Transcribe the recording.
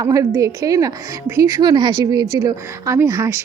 আমার দেখেই না ভীষণ হাসি পেয়েছিল। আমি হাসি।